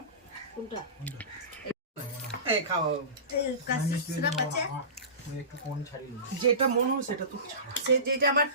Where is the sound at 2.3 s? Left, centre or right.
Left.